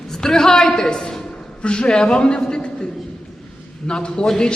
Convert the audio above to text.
Здригайтесь, вже вам не втекти. Надходить.